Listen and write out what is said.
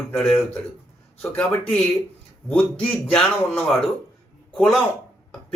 పుట్టినాడే అవుతాడు. సో కాబట్టి బుద్ధి జ్ఞానం ఉన్నవాడు కులం.